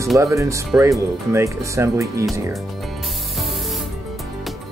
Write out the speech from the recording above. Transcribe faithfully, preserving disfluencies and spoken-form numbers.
Levitand spray lube to make assembly easier.